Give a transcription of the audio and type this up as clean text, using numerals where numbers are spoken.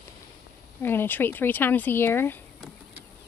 We're going to treat 3 times a year.